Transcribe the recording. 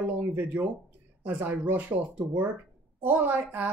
Long video as I rush off to work. All I ask.